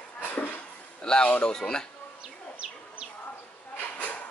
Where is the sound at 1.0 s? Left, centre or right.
Centre.